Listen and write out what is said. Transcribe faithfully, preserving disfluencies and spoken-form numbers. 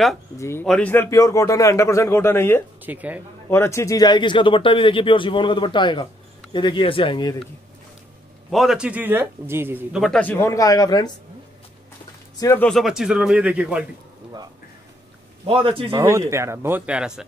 जी। Original pure cotton है, hundred percent cotton है ये। ठीक है। और अच्छी चीज आएगी। इसका दुपट्टा भी देखिए, प्योर शिफॉन का दुपट्टा आएगा। ये देखिए ऐसे आएंगे, ये देखिए बहुत अच्छी चीज है। जी जी जी। दुपट्टा शिफॉन का आएगा फ्रेंड्स, सिर्फ दो सौ पच्चीस रुपए में। ये देखिए क्वालिटी, बहुत अच्छी चीज है, बहुत प्यारा, बहुत प्यारा सर।